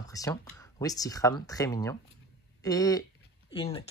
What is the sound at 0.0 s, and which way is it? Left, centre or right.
Speech, centre.